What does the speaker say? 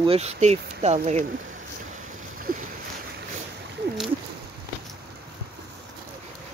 Stifterlin.